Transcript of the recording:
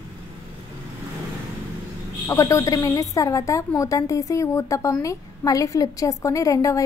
ఒక 2-3 మినిట్స్ తర్వాత మూతను తీసి ఊత్తప్పంని మళ్ళీ ఫ్లిప్ చేసుకొని రెండో వైపు.